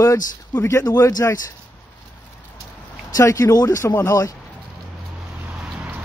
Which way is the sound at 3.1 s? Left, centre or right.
Left.